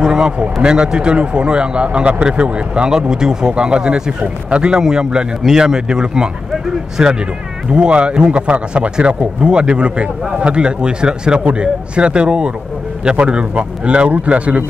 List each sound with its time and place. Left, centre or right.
0.0 s a man's voice: centre